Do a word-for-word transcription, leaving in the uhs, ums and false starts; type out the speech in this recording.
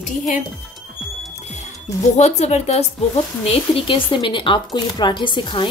है। बहुत ज़बरदस्त, बहुत नए तरीके से मैंने आपको ये पराठे सिखाए।